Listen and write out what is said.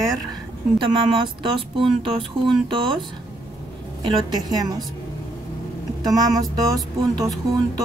Tomamos dos puntos juntos y lo tejemos. Tomamos dos puntos juntos.